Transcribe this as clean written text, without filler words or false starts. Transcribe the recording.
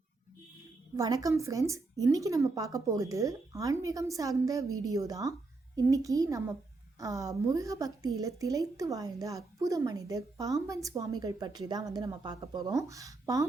வணக்கம் ஃப்ரெண்ட்ஸ், இன்றைக்கி நம்ம பார்க்க போகிறது ஆன்மீகம் சார்ந்த வீடியோ தான். இன்றைக்கி நம்ம முருக பக்தியில் திளைத்து வாழ்ந்த அற்புத மனிதர் பாம்பன் சுவாமிகள் பற்றி தான் வந்து நம்ம பார்க்க போகிறோம்.